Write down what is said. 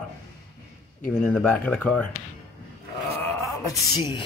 Even in the back of the car. Let's see.